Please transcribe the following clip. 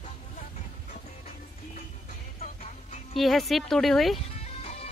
ये है सीप तोड़ी हुई।